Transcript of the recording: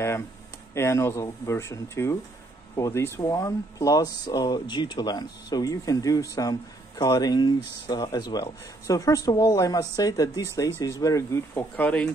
Airnozzle version 2 for this one, plus G2 lens, so you can do some cuttings as well. So first of all, I must say that this laser is very good for cutting.